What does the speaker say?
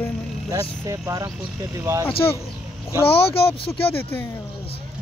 10 से 12 फुट के दीवार। अच्छा, खुराक आप इसको क्या देते हैं?